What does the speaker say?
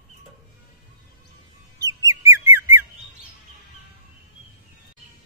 (no speech)